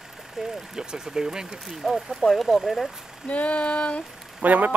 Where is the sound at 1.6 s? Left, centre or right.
Centre.